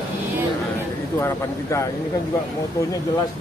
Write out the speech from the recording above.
Nah, jadi itu harapan kita. Ini kan juga motonya jelas.